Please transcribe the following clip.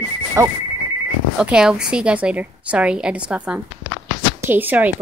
Oh, okay, I'll see you guys later. Sorry, I just got phone. Okay, sorry.